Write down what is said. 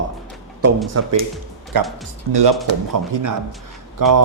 ตรงสเปคกับเนื้อผมของพี่นัทก็